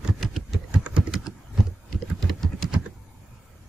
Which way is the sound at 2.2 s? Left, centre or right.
Centre.